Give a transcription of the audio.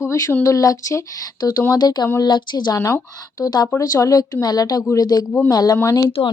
খুবই সুন্দর লাগছে। তো তোমাদের কেমন লাগছে জানাও। তো তারপরে চলো একটু মেলাটা ঘুরে দেখবো। মেলা মানেই তো।